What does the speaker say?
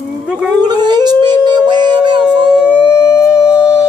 Look at he spinning that web out, fool.